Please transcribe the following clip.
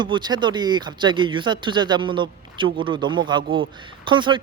유튜브 채널이 갑자기 유사투자자문업 쪽으로 넘어가고.